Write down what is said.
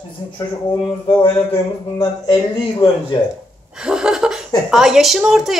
Bizim çocukluğumuzda oynadığımız bundan 50 yıl önce. Aa, yaşın ortaya.